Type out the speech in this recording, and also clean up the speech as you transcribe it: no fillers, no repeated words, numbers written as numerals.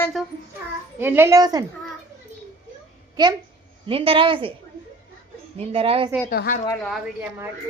તું એને લઈ લેવો છે ને? કેમ, નીંદર આવે છે? નીંદર આવે છે તો સારું. હાલો, આ વિડીયામાં.